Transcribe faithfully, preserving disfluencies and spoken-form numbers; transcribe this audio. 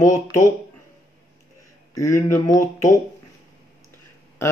Moto, une moto.